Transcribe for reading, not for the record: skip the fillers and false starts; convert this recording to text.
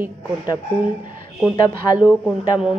কোনটা ভুল, কোনটা ভালো, কোনটা মন্দ।